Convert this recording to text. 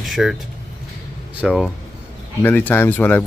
Shirt. So many times when I've